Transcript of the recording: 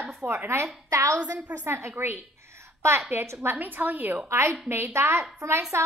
Before, and I 1000% agree. But bitch, let me tell you, I made that for myself.